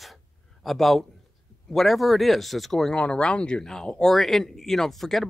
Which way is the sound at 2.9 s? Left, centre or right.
Left.